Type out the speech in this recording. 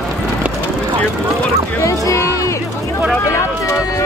씨, 하트.